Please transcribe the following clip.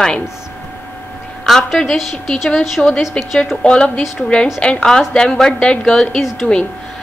Times. After this, teacher will show this picture to all of the students and ask them what that girl is doing.